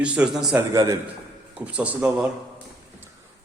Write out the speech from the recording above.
Bir sözlə səliqəli evdir. Kupçası da var.